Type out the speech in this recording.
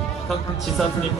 각 지사님.